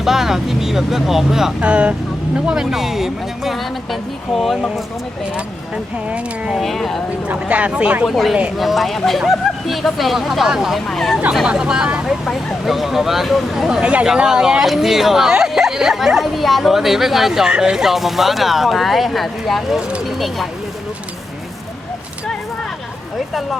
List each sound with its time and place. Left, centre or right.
0.0 s speech: centre
1.6 s speech: centre
2.5 s speech: centre
5.7 s speech: centre
6.6 s speech: centre
7.3 s speech: centre
8.0 s speech: centre
10.8 s speech: centre
11.4 s speech: centre
12.0 s speech: centre